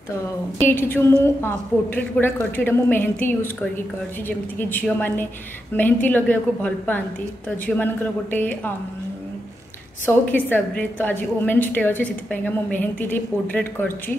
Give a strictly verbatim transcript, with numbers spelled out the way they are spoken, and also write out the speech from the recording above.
ତ ଏଇଠି ଯେଉଁ ମୁଁ ପୋର୍ଟ୍ରେଟ୍ ଗୁଡ଼ା କରିଛି, ଏଇଟା ମୁଁ ମେହେନ୍ଦି ୟୁଜ୍ କରିକି କରିଛି। ଯେମିତିକି ଝିଅମାନେ ମେହେନ୍ଦି ଲଗାଇବାକୁ ଭଲ ପାଆନ୍ତି, ତ ଝିଅମାନଙ୍କର ଗୋଟେ ସଉକ ହିସାବରେ। ତ ଆଜି ଓମେନ୍ସ ଡେ ଅଛି, ସେଥିପାଇଁକା ମୁଁ ମେହେନ୍ଦିରେ ପୋର୍ଟ୍ରେଟ୍ କରିଛି।